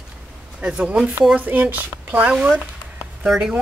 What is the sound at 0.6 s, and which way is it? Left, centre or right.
Speech, centre.